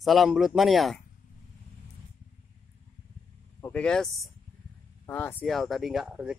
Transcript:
Salam belut mania. Oke guys. Ah, sial tadi nggak rezeki.